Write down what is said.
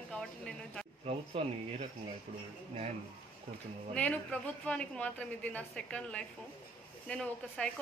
కాబట్టి నేను ప్రభుత్వాన్ని ఏ రకంగా ఇప్పుడు న్యాయం కోరుతున్నారు? నేను ప్రభుత్వానికి మాత్రం ఇది నా సెకండ్ లైఫ్. నేను ఒక సైకో.